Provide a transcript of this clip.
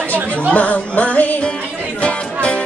My mind.